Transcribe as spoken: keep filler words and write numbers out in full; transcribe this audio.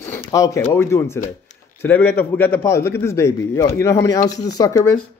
Okay, what are we doing today? Today we got the we got the poly. Look at this baby. Yo, you know how many ounces this sucker is?